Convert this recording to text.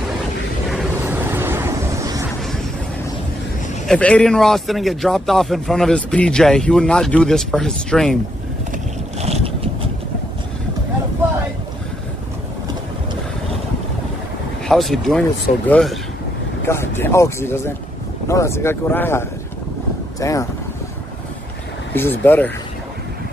If Adin Ross didn't get dropped off in front of his PJ, he would not do this for his stream. How is he doing it so good? God damn. Oh, because he doesn't. No, that's exactly what I had. Damn. He's just better.